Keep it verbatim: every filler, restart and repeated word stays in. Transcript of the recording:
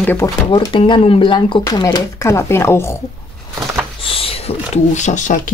Que por favor tengan un blanco que merezca la pena. Ojo. Tú, Sasaki.